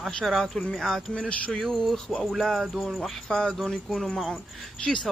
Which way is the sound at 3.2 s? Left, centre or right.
Centre.